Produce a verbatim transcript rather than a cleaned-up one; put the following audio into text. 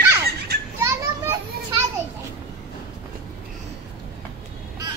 চলো আমরা ছাদে যাই।